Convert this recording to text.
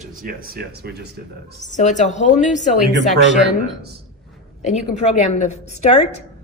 Yes, we just did those. So it's a whole new sewing section. Program those. Then you can program the start,